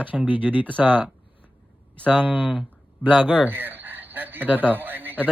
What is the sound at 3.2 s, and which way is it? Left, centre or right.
A man's voice, right.